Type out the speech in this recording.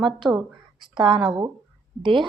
ಮತ್ತು ಸ್ಥಾನವು ದೇಹ.